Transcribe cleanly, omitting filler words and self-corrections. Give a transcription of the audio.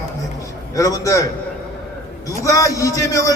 여러분들, 누가 이재명을